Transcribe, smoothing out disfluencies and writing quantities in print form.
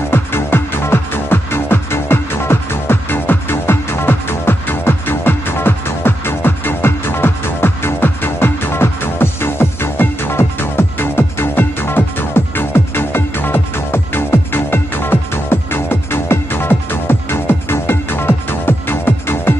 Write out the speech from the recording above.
(no speech)